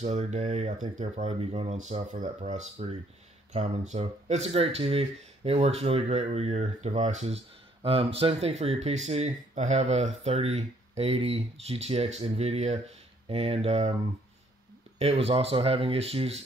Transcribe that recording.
The other day. I think they'll probably be going on sale for that price. Pretty common. So it's a great TV. It works really great with your devices. Same thing for your PC. I have a 3080 GTX NVIDIA, and it was also having issues.